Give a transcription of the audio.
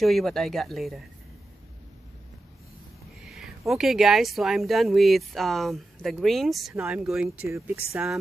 Show you what I got later. Okay guys, so I'm done with the greens. Now I'm going to pick some.